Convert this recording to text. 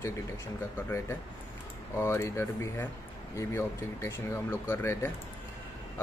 Detection का कर रहे थे। और इधर भी है, ये भी ऑब्जेक्ट डिटेक्शन का हम लोग कर रहे थे।